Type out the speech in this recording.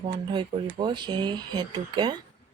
বন্ধই কৰিব, সেই হেতুকে।